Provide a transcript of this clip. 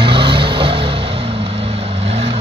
(no speech)